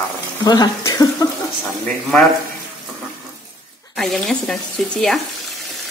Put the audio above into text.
Waduh. Rasa nikmat. Ayamnya sedang dicuci ya.